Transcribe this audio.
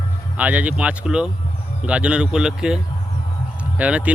আজ আছি 5 কিলো গাজনের উপলক্ষে। এখানে 3।